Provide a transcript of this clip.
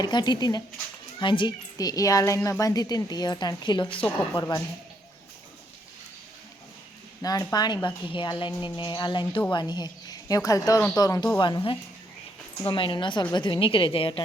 કાઢી હતી ને હાંજી, તે એ આ લાઈનમાં બાંધી હતી ને, તે એ અટાણ ખીલો ચોખ્ખો કરવાનો. નાણ પાણી બાકી હે આ લાઈનની ને આ લાઈન ધોવાની હે. એવું ખાલી તરું તરું ધોવાનું હે, ગમાઈનું નસલ બધું નીકળી જાય અટાણ.